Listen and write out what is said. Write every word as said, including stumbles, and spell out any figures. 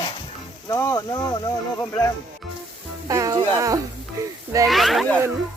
No, no, no, no problem. อ้าวอ้าวแดงกับน้ำเงิน.